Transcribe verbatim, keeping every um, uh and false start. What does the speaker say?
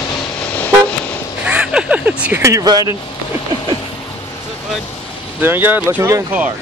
Screw you, Brandon. What's up, bud? Doing good, looking good. Car.